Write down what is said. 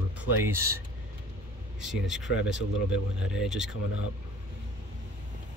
Replace. You see this crevice a little bit where that edge is coming up.